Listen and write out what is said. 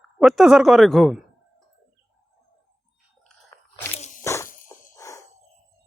অত্যাচার করে খুব।